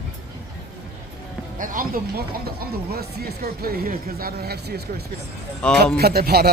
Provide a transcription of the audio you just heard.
And I'm the worst CS:GO player here because I don't have CS:GO experience. Cut that part out.